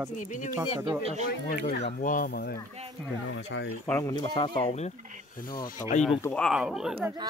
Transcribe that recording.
ꯗꯤꯄꯥꯛꯀꯗꯣ ꯑꯁ ꯃꯣꯏꯗꯣ ꯌꯥꯝ ꯋꯥ ꯃꯥꯜꯂꯦ꯫ ꯀꯩꯅꯣ ꯉꯁꯥꯏ ꯋꯥꯔꯝꯒꯅꯤ, ꯃꯁꯥ ꯆꯥꯎꯕꯅꯤꯅ꯫ ꯀꯩꯅꯣ ꯇꯧꯋꯦ꯫ ꯑꯩꯕꯧꯇ ꯋꯥ ꯂꯣꯏꯔꯦ꯫